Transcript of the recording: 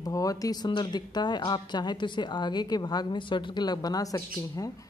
बहुत ही सुंदर दिखता है। आप चाहें तो इसे आगे के भाग में स्वेटर के बना सकती हैं।